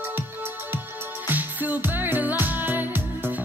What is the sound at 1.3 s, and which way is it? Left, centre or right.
Music, right.